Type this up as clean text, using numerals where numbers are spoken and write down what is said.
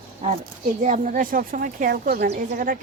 আর এই যে আপনারা সবসময় খেয়াল করবেন এই জায়গাটা।